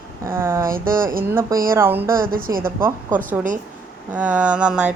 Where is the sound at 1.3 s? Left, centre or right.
Centre.